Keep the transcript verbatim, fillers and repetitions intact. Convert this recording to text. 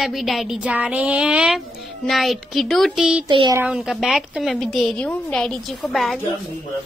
अभी डैडी जा रहे हैं नाइट की ड्यूटी, तो ये रहा उनका बैग, तो मैं भी दे रही हूँ डैडी जी को बैग।